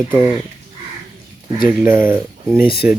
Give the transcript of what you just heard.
তো যেগুলা নিচে।